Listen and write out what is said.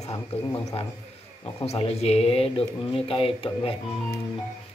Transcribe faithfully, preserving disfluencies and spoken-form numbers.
Phẳng, cứng bằng phẳng, nó không phải là dễ được như cây trọn vẹn.